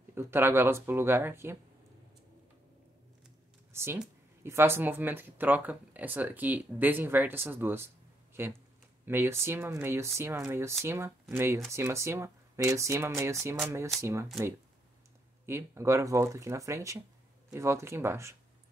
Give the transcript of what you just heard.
Eu trago elas pro lugar aqui. Assim. E faço um movimento que troca essa, que desinverte essas duas. Que é meio cima, meio cima, meio cima, meio cima, cima, meio cima, meio cima, meio cima, meio. E agora volto aqui na frente e volto aqui embaixo.